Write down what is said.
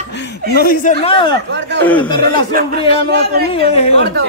No dice nada. Esta relación fría no va conmigo, dije yo.